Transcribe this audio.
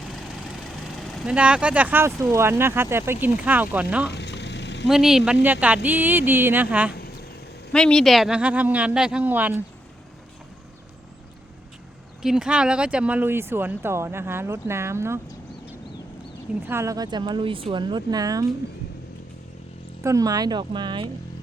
แม่ดาก็จะเข้าสวนนะคะ แต่ไปกินข้าวก่อนเนาะ เมื่อนี้บรรยากาศดีดีนะคะ ไม่มีแดดนะคะทำงานได้ทั้งวัน กินข้าวแล้วก็จะมาลุยสวนต่อนะคะรดน้ำเนาะ กินข้าวแล้วก็จะมาลุยสวนรดน้ำต้นไม้ดอกไม้